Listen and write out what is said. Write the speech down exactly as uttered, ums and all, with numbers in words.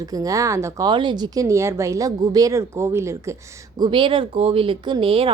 இருக்குங்க. அந்த காலேஜுக்கு நியர்பையில் குபேரர் கோவில் இருக்குது. குபேரர் கோவிலுக்கு நேர்.